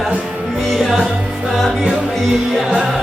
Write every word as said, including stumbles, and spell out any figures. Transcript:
Mia, familia.